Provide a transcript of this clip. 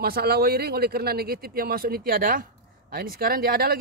Masalah wiring oleh kerana negatif yang masuk ni tiada. Ini sekarang dia ada lagi.